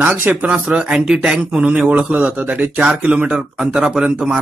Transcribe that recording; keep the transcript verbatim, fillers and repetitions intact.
नाग क्षेपणास्त्र anti tank म्हणून हे ओळखलं जातं. That is चार किलोमीटर अंतरापर्यंत मार.